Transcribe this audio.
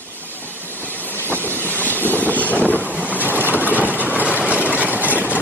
(no speech)